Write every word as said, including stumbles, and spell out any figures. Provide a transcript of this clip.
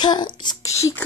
She.